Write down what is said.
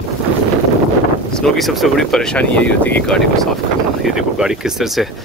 Snow की सबसे बड़ी परेशानी यही होती है कि गाड़ी को साफ़ करना। ये देखो गाड़ी किस तरह से।